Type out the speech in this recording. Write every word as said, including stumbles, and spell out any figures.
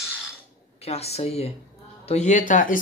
क्या सही है। तो ये था इस।